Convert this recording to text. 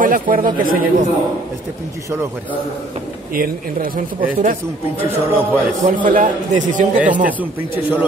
Fue el acuerdo que se llegó? Este pinche Xolo de Juárez. ¿Y en relación a su postura? Este es un pinche Xolo de Juárez. ¿Cuál fue la decisión que tomó? Este es un pinche Xolo.